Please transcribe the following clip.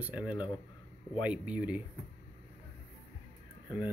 And then a white beauty. And then